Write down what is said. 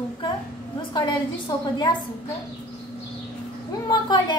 2 colheres de sopa de açúcar, uma colher